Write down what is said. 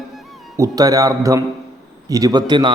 ഉത്തരാർദ്ധം 24.